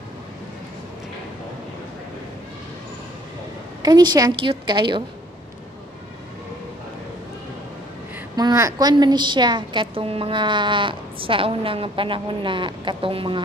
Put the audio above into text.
Kani siya ang cute kayo. Mga kuan man ni siya katong mga sa una nga panahon na katong mga.